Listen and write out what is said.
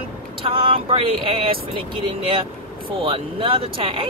Tom Brady ass finna get in there for another time.